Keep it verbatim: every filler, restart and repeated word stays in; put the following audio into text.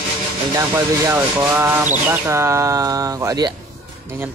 Mình đang quay video thì có một bác uh, gọi điện nên nhân.